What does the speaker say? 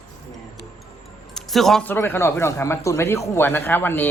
ซื้อของสดไปขนมพี่น้องค่ะมาตุนไว้ที่ครัวนะคะ วันนี้